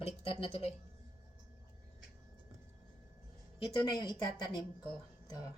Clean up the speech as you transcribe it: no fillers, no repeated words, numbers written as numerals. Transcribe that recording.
Baliktad na tuloy. Ito na yung itatanim ko. Ito.